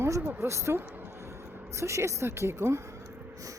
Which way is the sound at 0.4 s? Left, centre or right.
Right.